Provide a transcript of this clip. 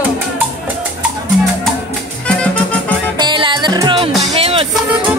El ladrón, bajemos.